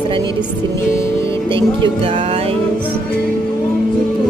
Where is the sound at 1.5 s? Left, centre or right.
Centre.